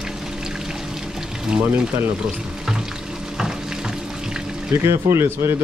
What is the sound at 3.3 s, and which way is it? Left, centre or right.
Frying, centre.